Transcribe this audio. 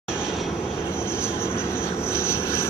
(no speech)